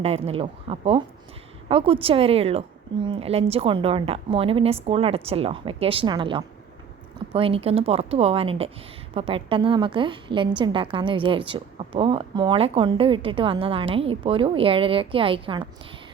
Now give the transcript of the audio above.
ഉണ്ടായിരുന്നല്ലോ. അപ്പോൾ അവൾക്ക് ഉച്ച വരെയുള്ളൂ, ലഞ്ച് കൊണ്ടുപോകണ്ട. മോന് പിന്നെ സ്കൂൾ അടച്ചല്ലോ, വെക്കേഷനാണല്ലോ. അപ്പോൾ എനിക്കൊന്ന് പുറത്ത് പോകാനുണ്ട്. അപ്പോൾ പെട്ടെന്ന് നമുക്ക് ലഞ്ച് ഉണ്ടാക്കാമെന്ന് വിചാരിച്ചു. അപ്പോൾ മോളെ കൊണ്ട് വിട്ടിട്ട് വന്നതാണ്. ഇപ്പോൾ ഒരു 7:30 ആയി കാണും.